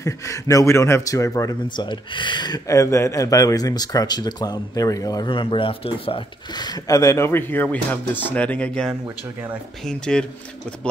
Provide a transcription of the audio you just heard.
No, we don't have two. I brought him inside. And by the way, his name is Crouchy the Clown. There we go. I remembered after the fact. And then over here we have this netting again, which again I've painted with black.